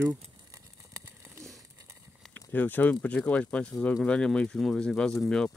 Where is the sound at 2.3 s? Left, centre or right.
Left.